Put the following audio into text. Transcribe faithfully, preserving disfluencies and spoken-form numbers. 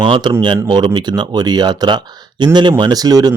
മാത്രം ഞാൻ ഓർമ്മിക്കുന്ന ഒരു യാത്ര. ഇന്നലെ മനസ്സിലൊരു.